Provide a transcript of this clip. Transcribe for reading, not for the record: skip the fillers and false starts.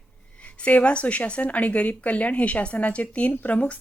सेवा, सुशासन आणि गरीब कल्याण हे शासनाचे तीन प्रमुख.